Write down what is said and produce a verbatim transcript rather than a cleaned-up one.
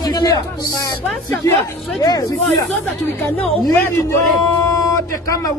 Sikia. Sikia. Sikia. So that we can know where Nyinyi to correct. Nyote kama.